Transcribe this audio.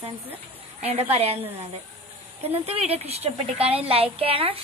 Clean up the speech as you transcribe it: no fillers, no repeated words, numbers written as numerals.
അതിനോട് പറയാൻ നിന്നത്. ഇന്നത്തെ വീഡിയോ ഒക്കെ ഇഷ്ടപ്പെട്ടിട്ടാണെങ്കിൽ ലൈക്ക് ചെയ്യണം.